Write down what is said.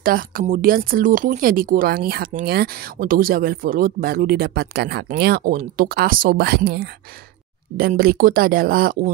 Kemudian seluruhnya dikurangi haknya untuk zawil furud, baru didapatkan haknya untuk asobahnya. Dan berikut adalah